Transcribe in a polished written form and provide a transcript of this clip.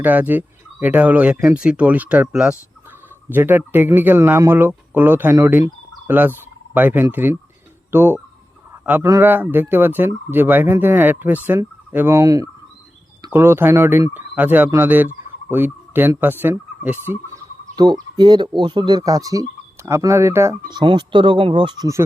আছে, এটা হলো এফএমসি টলস্টার প্লাস, যেটার টেকনিক্যাল নাম হলো ক্লোথাইনোডিন প্লাস বাইফেনথ্রিন। তো আপনারা দেখতে পাচ্ছেন যে বাইফেনথ্রিন 8% এবং ক্লোথাইনোডিন আছে আপনাদের ওই 10% এসসি। তো এর ওষুধের কাছেই আপনার এটা সমস্ত রকম রস চুষে।